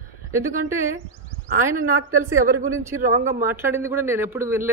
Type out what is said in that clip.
ఎందుకంటే ఆయన నాకు తెలిసి ఎవరి గురించి రాంగ్గా మాట్లాడింది కూడా నేను ఎప్పుడు వినలేదు.